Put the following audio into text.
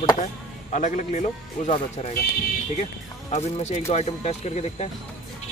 पड़ता है, अलग अलग ले लो वो ज़्यादा अच्छा रहेगा, ठीक है। अब इनमें से एक दो आइटम टेस्ट करके देखते हैं।